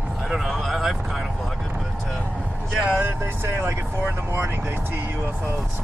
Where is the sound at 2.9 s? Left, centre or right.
Right.